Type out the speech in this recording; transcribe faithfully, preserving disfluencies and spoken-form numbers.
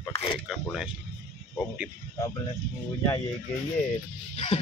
Pakai kabel Optif. Kabelnya punya Y G Y.